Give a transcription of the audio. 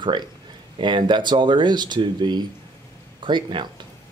Crate. And that's all there is to the Cratemount.